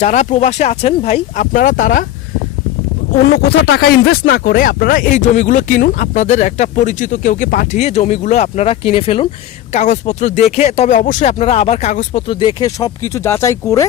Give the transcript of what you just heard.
যারা প্রবাসে আছেন ভাই, আপনারা তারা অন্য কোথাও টাকা ইনভেস্ট না করে আপনারা এই জমিগুলো কিনুন। আপনাদের একটা পরিচিত কেউকে পাঠিয়ে জমিগুলো আপনারা কিনে ফেলুন, কাগজপত্র দেখে। তবে অবশ্যই আপনারা আবার কাগজপত্র দেখে সব কিছু যাচাই করে।